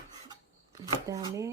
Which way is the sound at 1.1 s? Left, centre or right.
Centre.